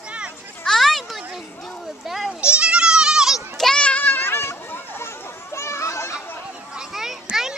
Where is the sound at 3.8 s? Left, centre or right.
Left.